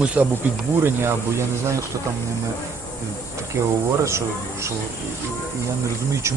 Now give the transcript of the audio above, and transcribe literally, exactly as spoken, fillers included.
Або підбурені, або я не знаю, хто там ними таке говорить, що, що і- і я не розумію, чому.